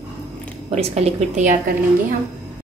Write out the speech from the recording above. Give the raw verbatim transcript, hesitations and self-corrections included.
और इसका लिक्विड तैयार कर लेंगे हम।